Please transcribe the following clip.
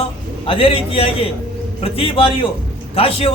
ಅದೇ ರೀತಿಯಾಗಿ ಪ್ರತಿ ಬಾರಿಯೂ ಕಾಶಿಯ.